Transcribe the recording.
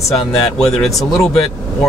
On that, whether it's a little bit or